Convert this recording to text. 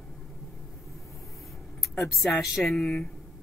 Obsession.